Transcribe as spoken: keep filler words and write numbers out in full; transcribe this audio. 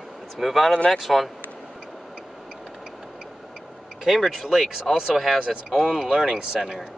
Let's move on to the next one. Cambridge Lakes also has its own learning center.